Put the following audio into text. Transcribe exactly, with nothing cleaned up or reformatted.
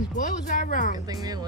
Boy, was I wrong.